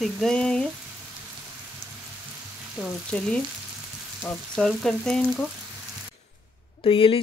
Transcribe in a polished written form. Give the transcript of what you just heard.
सीख गए हैं ये। तो चलिए अब सर्व करते हैं इनको। तो ये लीजिए।